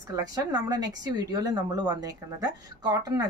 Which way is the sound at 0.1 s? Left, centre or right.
Centre.